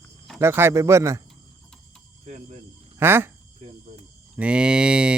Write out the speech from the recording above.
แล้วใครไปเบิ้ลน่ะ เพื่อนเบิ้ล ฮะ เพื่อนเบิ้ล นี่